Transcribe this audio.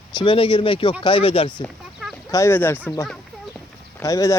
Çimene girmek yok. Kaybedersin. Kaybedersin bak. Kaybedersin.